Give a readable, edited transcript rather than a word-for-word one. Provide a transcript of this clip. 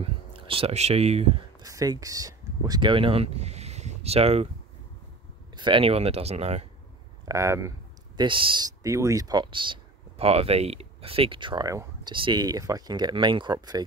I just thought I'd show you the figs, what's going on. So, for anyone that doesn't know, all these pots are part of a fig trial to see if I can get main crop figs.